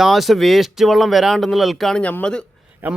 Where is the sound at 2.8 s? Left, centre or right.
Right.